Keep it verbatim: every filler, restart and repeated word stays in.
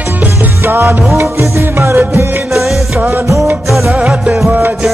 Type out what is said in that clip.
सानू की मर्दी नहीं सानू कलात वाजय।